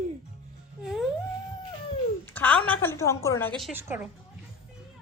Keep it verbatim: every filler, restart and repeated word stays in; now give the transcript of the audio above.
খাও না, খালি ঢং করো না, আগে শেষ করো।